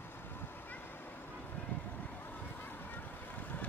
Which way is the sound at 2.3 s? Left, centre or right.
Left.